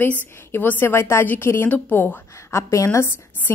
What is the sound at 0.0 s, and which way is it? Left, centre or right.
A woman's voice, left.